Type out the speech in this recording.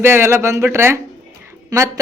ಅವೆಲ್ಲ ಬಂದ್ಬಿಟ್ರೆ ಮತ್ತು.